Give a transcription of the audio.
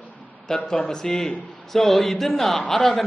ತತ್ವಮಸಿ. ಸೊ ಇದನ್ನ ಆರಾಧನೆ.